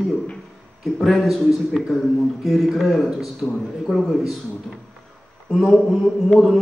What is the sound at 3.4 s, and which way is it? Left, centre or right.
Speech, centre.